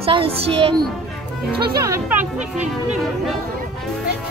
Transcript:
37。抽象的半块钱一个人。